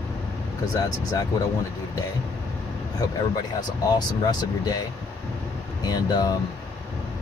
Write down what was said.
because that's exactly what I want to do today. I hope everybody has an awesome rest of your day. And